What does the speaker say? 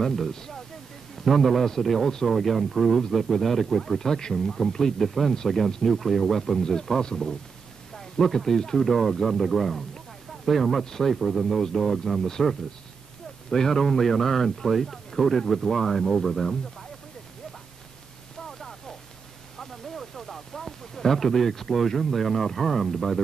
Tremendous. Nonetheless, it also again proves that with adequate protection, complete defense against nuclear weapons is possible. Look at these two dogs underground. They are much safer than those dogs on the surface. They had only an iron plate coated with lime over them. After the explosion, they are not harmed by the